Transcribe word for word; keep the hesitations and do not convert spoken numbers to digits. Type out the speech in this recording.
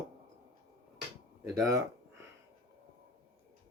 Edaa.